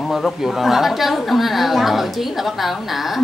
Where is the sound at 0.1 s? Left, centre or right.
Centre.